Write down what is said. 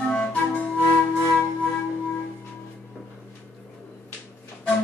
(no speech)